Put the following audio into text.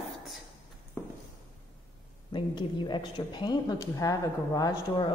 They can give you extra paint. Look, you have a garage door.